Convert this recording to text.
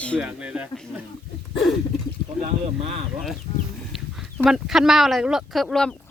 เปลือกเลยนะ ความดังเริ่มมาบ่ มันคันเมาอะไรรวม